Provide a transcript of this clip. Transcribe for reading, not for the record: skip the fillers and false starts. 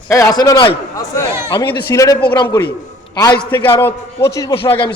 এই আছে না নাই? আমি কিন্তু সিলেটে প্রোগ্রাম করি, আজ থেকে আরো 25 বছর আগে আমি।